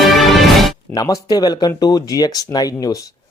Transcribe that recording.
నమస్తే, welcome to GX9 news.